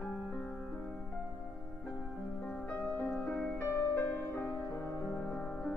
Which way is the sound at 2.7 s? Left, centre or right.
Left.